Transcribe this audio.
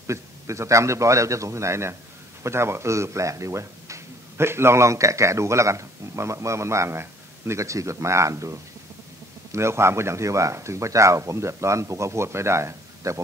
ปิดสแตมป์เรียบร้อยแล้วจะส่งที่ไหนเนี่ยพระเจ้าบอกเออแปลกดีเว้ย เฮ้ยลองแกะดูก็แล้วกัน เมื่อมันว่าไงนี่ก็ฉีกจดหมายอ่านดู เนื้อความก็อย่างที่ว่าถึงพระเจ้าผมเดือดร้อนปลูกข้าวโพดไม่ได้แต่ผม